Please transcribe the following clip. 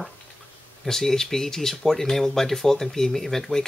You can see HPET support enabled by default and PME event wake